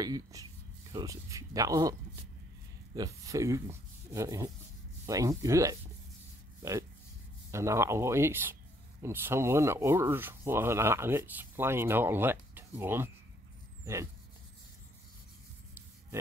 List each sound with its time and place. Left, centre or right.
0.0 s speech: centre
7.5 s speech: centre